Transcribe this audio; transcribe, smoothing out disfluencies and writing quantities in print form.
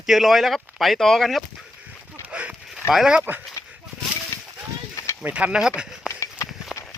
เจอรอยแล้วครับ ไปต่อกันครับ ไปแล้วครับ ไม่ทันนะครับ